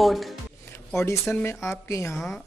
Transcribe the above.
Audition में आपके यहाँ।